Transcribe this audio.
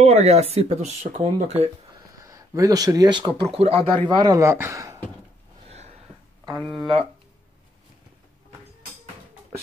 Ragazzi, aspetta un secondo che vedo se riesco ad arrivare alla.